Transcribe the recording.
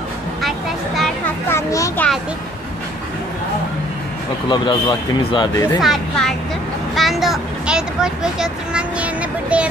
Arkadaşlar, pastaneye geldik. Okula biraz vaktimiz var diye, değil mi? Bir saat vardı. Ben de evde boş boş oturmanın yerine burada.